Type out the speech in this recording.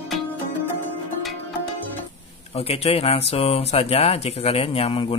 Oke cuy, langsung saja jika kalian yang menggunakan